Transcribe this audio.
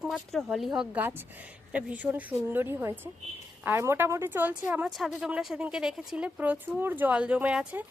একমাত্র হলিহক গাছ, এটা ভীষণ সুন্দরই হয়েছে। আর মোটামুটি চলছে আমার ছাদে, তোমরা সেদিনকে দেখেছিলে প্রচুর জল জমে আছে।